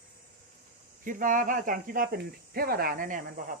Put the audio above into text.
คิดว่าพระอาจารย์คิดว่าเป็นเทวดาแน่ๆแมันบ่ครับ